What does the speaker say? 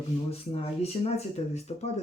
Прогноз на 18 листопада.